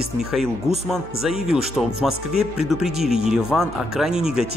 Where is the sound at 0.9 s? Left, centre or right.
Centre.